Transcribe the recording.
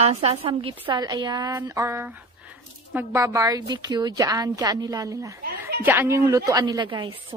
Sa samgyeopsal, ayan, or magba-barbecue, dyan nila. Dyan yung lutuan nila, guys. So,